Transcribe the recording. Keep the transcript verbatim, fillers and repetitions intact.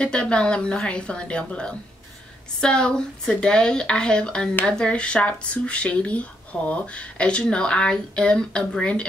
Hit that bell and let me know how you're feeling down below. So today I have another Shop Too Shady haul. As you know, I am a brand